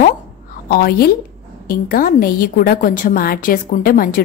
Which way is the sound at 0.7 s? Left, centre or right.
Left.